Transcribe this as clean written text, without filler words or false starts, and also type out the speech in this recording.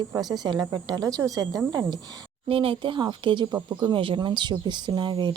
Process ఎలా పెట్టాలో చూసేద్దాం రండి. నేనైతే హాఫ్ కేజీ పప్పుకు మెజర్మెంట్స్ చూపిస్తున్నా.